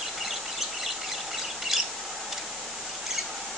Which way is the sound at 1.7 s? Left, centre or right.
Centre.